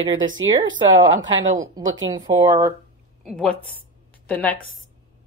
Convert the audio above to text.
Later this year. So I'm kind of looking for what's the next